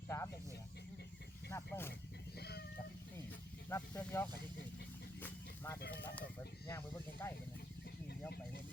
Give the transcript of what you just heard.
13 ตะกี้นะ นับเบิ่งกับ 14 นับเทื่อที่สองกับ 14 มาแต่ทางใด ไปย่างไปเบิ่งใกล้ๆ กันนะ ตะกี้เลี้ยวไปเห็น